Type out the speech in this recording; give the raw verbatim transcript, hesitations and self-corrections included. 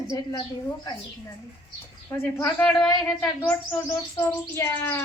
જેટલા દી રોકાય એટલા દી. પછી ભગાડવા એ હતા દોઢસો દોઢસો રૂપિયા.